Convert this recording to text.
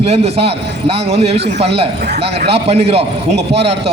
இருந்து சார் நாங்கள் வந்து எவிஷன் பண்ணல, நாங்கள் டிராப் பண்ணிக்கிறோம், உங்கள் போராட்டத்தை.